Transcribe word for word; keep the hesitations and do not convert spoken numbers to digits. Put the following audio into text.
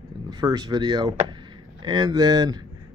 in the first video. And then